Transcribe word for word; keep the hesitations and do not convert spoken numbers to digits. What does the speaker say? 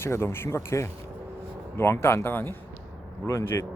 가 너무 심각해. 너 왕따 안 당하니? 물론 이제.